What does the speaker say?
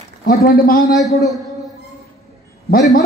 అటువంటి మహానాయకుడు మరి మన.